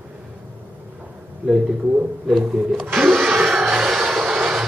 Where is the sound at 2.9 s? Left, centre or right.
Centre.